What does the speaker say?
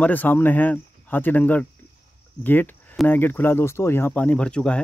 हमारे सामने है हाथीडंगर गेट, नया गेट खुला दोस्तों, और यहाँ पानी भर चुका है।